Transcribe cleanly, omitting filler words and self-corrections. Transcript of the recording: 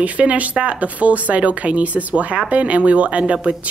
We finish that, the full cytokinesis will happen, and we will end up with